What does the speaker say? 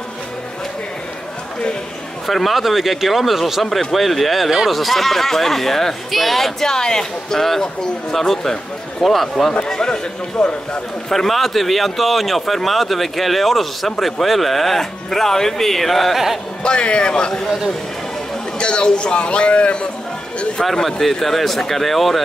Fermatevi che i chilometri sono sempre quelli, eh? Le ore sono sempre quelli, eh? Sì, hai ragione. Salute. Con l'acqua? Fermatevi Antonio, fermatevi che le ore sono sempre quelle, eh? Bravo, è vero. Fermati Teresa, che le ore.